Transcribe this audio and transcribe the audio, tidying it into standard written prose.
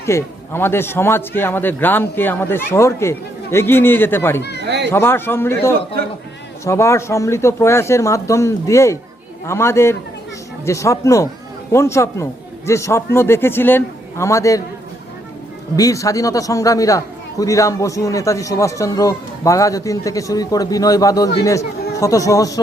আমাদের সমাজকে, আমাদের গ্রামকে, আমাদের শহরকে এগিয়ে নিয়ে যেতে পারি। সবার সম্মিলিত প্রয়াসের মাধ্যম দিয়ে আমাদের যে স্বপ্ন, কোন স্বপ্ন, যে স্বপ্ন দেখেছিলেন আমাদের বীর স্বাধীনতা সংগ্রামীরা, ক্ষুদিরাম বসু, নেতাজি সুভাষচন্দ্র, বাঘা যতীন থেকে শুরু করে বিনয় বাদল দীনেশ, শত সহস্র।